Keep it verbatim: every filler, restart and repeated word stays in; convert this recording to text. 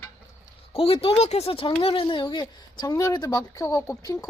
거기 또 막혀서 작년에는 여기 작년에도 막혀갖고 핑크.